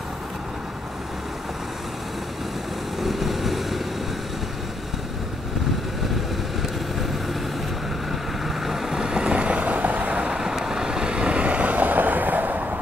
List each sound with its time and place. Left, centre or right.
3.0 s vehicle: centre
8.6 s vehicle: centre; by 10.3 s right
10.3 s vehicle: centre; by 12.6 s right